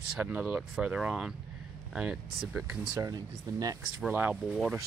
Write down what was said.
Just had another look further on, and it's a bit concerning because the next reliable water